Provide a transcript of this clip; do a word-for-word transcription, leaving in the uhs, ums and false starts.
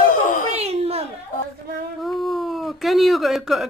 Friend, Mama. Oh, can you uh,